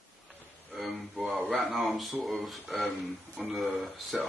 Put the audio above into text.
Well, right now I'm sort of on the set.